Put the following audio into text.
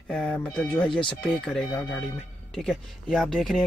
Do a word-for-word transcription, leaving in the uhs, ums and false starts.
आ, मतलब जो है ये स्प्रे करेगा गाड़ी में, ठीक है। ये आप देख रहे हैं।